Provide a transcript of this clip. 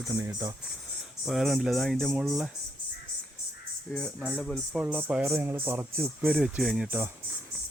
കേട്ടോ. പയർ കണ്ടില്ല, അതാ അതിന്റെ മുകളിലെ നല്ല വലുപ്പമുള്ള പയർ ഞങ്ങൾ പറിച്ച് ഉപ്പേരി വെച്ച് കഴിഞ്ഞിട്ടോ.